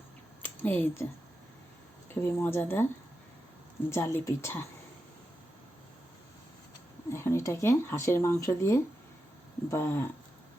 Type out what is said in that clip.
এই যে খুবই মজাদার জালি পিঠা। এখন এটাকে হাঁসের মাংস দিয়ে বা।